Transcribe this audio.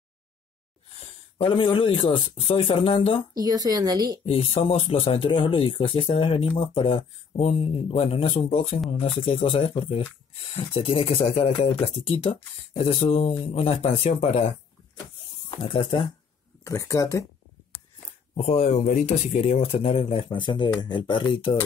Hola amigos lúdicos, soy Fernando. Y yo soy Analí. Y somos los Aventureros Lúdicos. Y esta vez venimos para un... Bueno, no es un unboxing, no sé qué cosa es porque se tiene que sacar acá del plastiquito. Esta es una expansión para... Acá está, Rescate. Un juego de bomberitos y queríamos tener en la expansión del perrito.